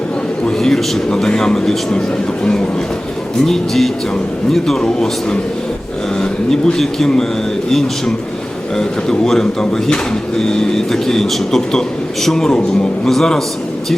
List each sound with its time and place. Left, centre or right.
0.6 s speech: centre
3.4 s music: centre
4.5 s speech: centre
6.5 s speech: centre
13.1 s music: centre